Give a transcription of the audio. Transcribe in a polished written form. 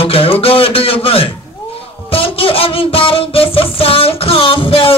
Okay, well, go ahead and do your thing. Thank you, everybody. This is a song called Feel.